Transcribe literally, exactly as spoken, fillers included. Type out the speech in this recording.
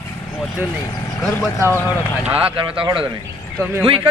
વાંધો નહીં, ઘર બતાવો હેડો ખાલી. હા, ઘર બતાવો હેડો તમે. તમે હું એક.